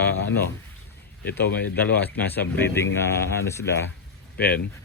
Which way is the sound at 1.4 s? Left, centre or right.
Left.